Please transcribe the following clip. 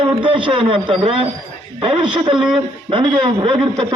ಉದ್ದೇಶ ಏನು ಅಂತಂದ್ರೆ, ಭವಿಷ್ಯದಲ್ಲಿ ನನಗೆ ಹೋಗಿರ್ತಕ್ಕಂಥ.